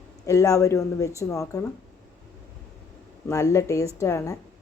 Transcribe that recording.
എല്ലാവരും ഒന്ന് വെച്ച് നോക്കണം, നല്ല ടേസ്റ്റാണ്.